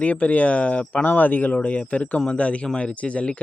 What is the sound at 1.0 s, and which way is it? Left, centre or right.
Speech, left.